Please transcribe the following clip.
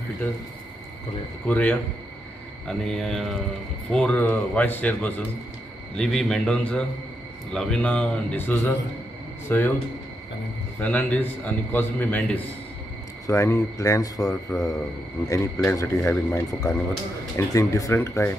Peter Correa आनी four vice chairperson Livy Mendonca, Lavina D'Souza, Sayog Fernandes आनी Cosme Mendes. So any plans that you have in mind for Carnival? Anything different? काय?